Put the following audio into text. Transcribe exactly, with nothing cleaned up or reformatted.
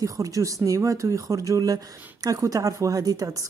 يخرجوا سنيوات ويخرجوا ل... راكو تعرفوا هذه تاع.